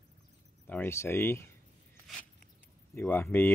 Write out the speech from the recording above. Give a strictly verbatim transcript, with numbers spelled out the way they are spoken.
Então é isso aí. Eu armei.